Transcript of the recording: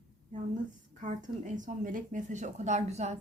Yalnız kartın en son melek mesajı o kadar güzel.